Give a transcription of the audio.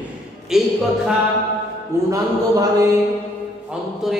এই কথা পূর্ণাঙ্গভাবে অন্তরে।